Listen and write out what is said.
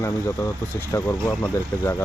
আমি যথাযথ চেষ্টা করব আপনাদেরকে জায়গা।